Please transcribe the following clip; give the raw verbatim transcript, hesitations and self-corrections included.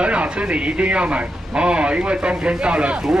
很好吃，你一定要买哦，因为冬天到了，煮。